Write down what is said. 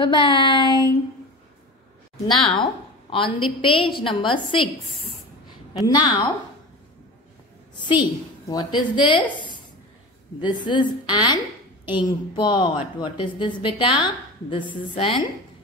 Bye-bye. Now on the page number 6. Now see, what is this? This is an inkpot. What is this, beta? This is an